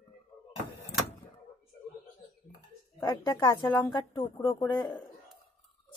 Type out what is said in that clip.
কয়েকটা কাঁচা লঙ্কার টুকরো করে।